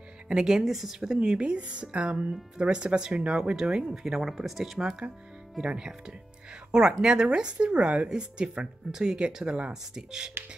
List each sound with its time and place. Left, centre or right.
0.3 s speech: centre
4.0 s speech: centre